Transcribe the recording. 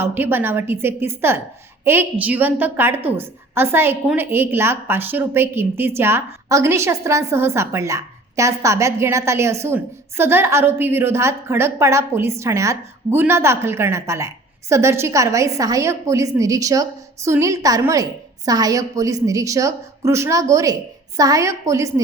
गावठी बनावटीचे पिस्तल, एक जिवंत काडतूस असा एकूण 1,00,500 रुपये किमतीच्या अग्निशस्त्रांसह सापडला. त्यास ताब्यात घेण्यात आले असून सदर आरोपी विरोधात खडकपाडा पोलीस ठाण्यात गुन्हा दाखल करण्यात आलाय. सदरची कारवाई सहाय्यक पोलीस निरीक्षक सुनील तारमळे, सहाय्यक पोलीस निरीक्षक कृष्णा गोरे, सहाय्यक पोलीस.